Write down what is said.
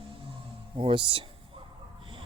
Ось.